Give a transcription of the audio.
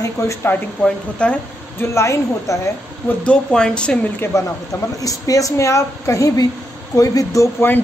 ही कोई starting point होता है। जो लाइन होता है वो दो पॉइंट से मिलके बना होता है। मतलब स्पेस में आप कहीं भी कोई भी दो पॉइंट।